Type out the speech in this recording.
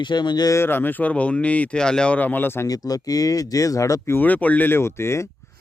विषय म्हणजे रामेश्वर भाऊंनी इथे आल्यावर आम्हाला सांगितलं की जे झाडं पिवळे पडलेले होते.